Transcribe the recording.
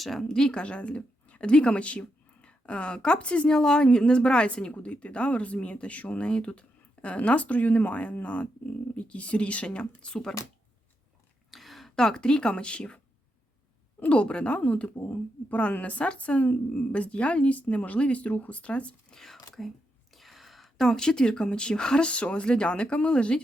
Двійка жезлів, двійка мечів. Капці зняла, не збирається нікуди йти, да? Ви розумієте, що у неї тут настрою немає на якісь рішення. Супер. Так, трійка мечів. Добре, да? Ну, типу, поранене серце, бездіяльність, неможливість руху, стрес. Окей. Так, четвірка мечів. Хорошо, з льодяниками лежить.